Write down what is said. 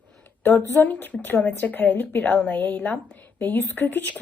412 kilometre karelik bir alana yayılan ve 143